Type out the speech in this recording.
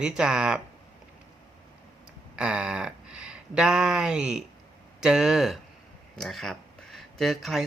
ที่จะ ได้ เจอ นะครับ เจอใคร